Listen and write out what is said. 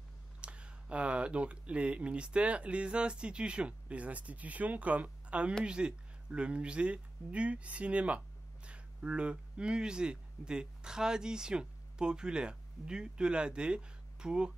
Donc les ministères, les institutions. Les institutions comme un musée, le musée du cinéma, le musée des traditions populaires, du, de la, des, pour.